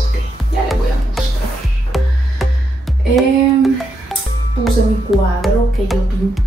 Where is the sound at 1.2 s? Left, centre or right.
Centre.